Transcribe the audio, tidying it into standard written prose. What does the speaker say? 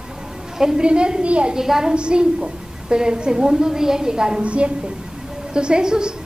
El primer día llegaron 5, pero el segundo día llegaron 7. Entonces esos